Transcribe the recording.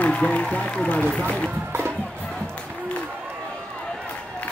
Gang tackled by the Tigers.